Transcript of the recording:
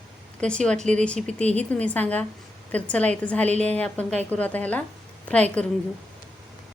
कशी वाटली रेसिपी तेही तुम्ही सांगा. तर चला, इथं झालेली आहे. आपण काय करू आता, ह्याला फ्राय करून घेऊ.